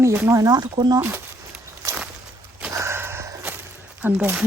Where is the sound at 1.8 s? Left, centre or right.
Centre.